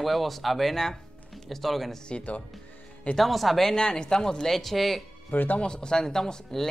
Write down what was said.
Huevos, avena, es todo lo que necesito. Necesitamos avena, necesitamos leche, pero necesitamos, o sea, necesitamos